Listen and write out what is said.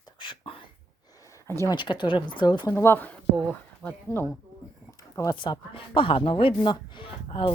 Так що. А Дімочка теж телефонував ну, по WhatsApp. Погано видно, але.